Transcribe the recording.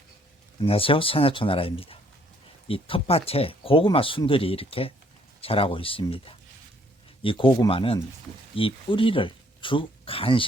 안녕하세요. 산야초나라입니다. 이 텃밭에 고구마 순들이 이렇게 자라고 있습니다. 이 고구마는 이 뿌리를 주 간식.